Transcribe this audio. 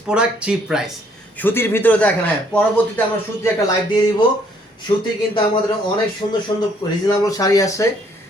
Product, cheap price. সুতির ভিতরে দেখেন, হ্যাঁ, পরবর্তীতে আমরা সুতির একটা লাইভ দিয়ে দিব। সুতি কিন্তু আমাদের অনেক সুন্দর সুন্দর রিজনেবল শাড়ি আছে।